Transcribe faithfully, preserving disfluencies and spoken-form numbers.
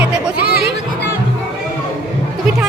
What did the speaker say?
খেতে বসে পড়ি। তুমি।